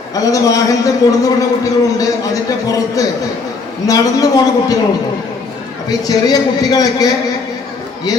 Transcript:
അല്ലാതെ വാഹനത്തിൽ കൊണ്ടുവിടുന്ന കുട്ടികളുണ്ട്, അതിന്റെ പുറത്ത് നടന്നു പോണ കുട്ടികളുണ്ട്. അപ്പോൾ ഈ ചെറിയ കുട്ടികളൊക്കെ.